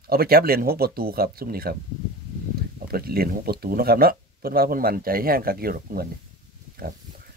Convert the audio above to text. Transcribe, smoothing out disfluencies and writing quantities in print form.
เอาไปจับเล่นหกประตูครับ ซุมนี้ครับ เอาไปเล่นหกประตูเนาะครับเนาะ เพิ่นว่าเพิ่นมั่นใจแฮงคักอยู่ดอกงวดนี้ครับ